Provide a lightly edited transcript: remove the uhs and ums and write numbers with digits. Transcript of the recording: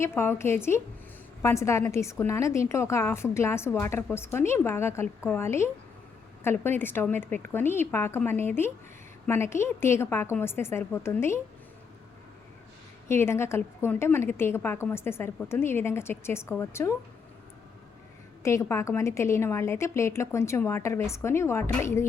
పావు కేజీ పంచదారను తీసుకున్నాను. దీంట్లో ఒక half glass water పోసుకొని బాగా కలుపుకోవాలి. కలుపుకొని ఇది స్టవ్ మీద పెట్టుకొని ఈ పాకం అనేది మనకి తీగ పాకం వస్తే సరిపోతుంది. ఈ విధంగా కలుపుకుంటే మనకి తీగ పాకం వస్తే సరిపోతుంది. ఈ విధంగా చెక్ చేసుకోవచ్చు. తీగ పాకం అని తెలియని వాళ్ళైతే ప్లేట్లో కొంచెం వాటర్ వేసుకొని వాటర్లో ఇది.